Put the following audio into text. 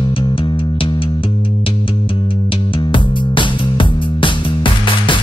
(no speech)